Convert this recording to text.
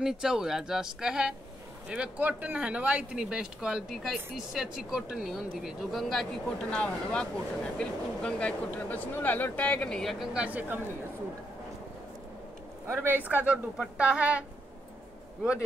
नीचे होया जा सके है। ये कॉटन है ना, वा इतनी बेस्ट क्वालिटी का, इससे अच्छी कॉटन नहीं होती वे। जो गंगा की कॉटन आवे है ना, वा कॉटन है, बिल्कुल गंगा की कॉटन है। बस न्यू ला लो, टैग नहीं है, गंगा से कम नहीं है सूट। और वे इसका जो दुपट्टा है वो।